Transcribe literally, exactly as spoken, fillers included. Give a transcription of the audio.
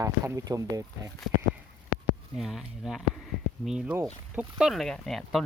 ท่านผู้ชมเดินไป เนี่ยเห็นไหม มีลูกทุกต้นเลยอะเนี่ยต้น